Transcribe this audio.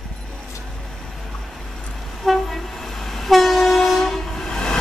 (no speech)